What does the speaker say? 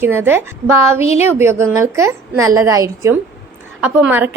ഭാവിയിലെ ഉപയോഗങ്ങൾക്ക് നല്ലതായിരിക്കും. അപ്പോൾ മറക്ക.